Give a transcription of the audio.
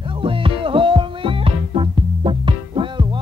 The way you hold me, well,